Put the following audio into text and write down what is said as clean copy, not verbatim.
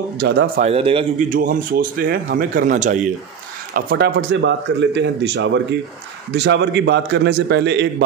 ज़्यादा फ़ायदा देगा, क्योंकि जो हम सोचते हैं हमें करना चाहिए। अब फटाफट से बात कर लेते हैं दिशावर की। दिशावर की बात करने से पहले एक